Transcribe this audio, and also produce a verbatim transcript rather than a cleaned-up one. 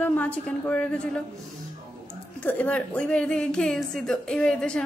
মা চিকেন করে রেখেছিলো। তো এবার ওই বাড়ি থেকে খেয়ে এসেছি, তো এই বাড়িতে এসে।